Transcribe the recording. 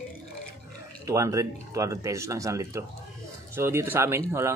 200 pesos lang isang litro. So dito sa amin, walang